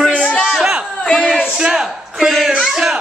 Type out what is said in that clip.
Chrishell, Chrishell, Chrishell.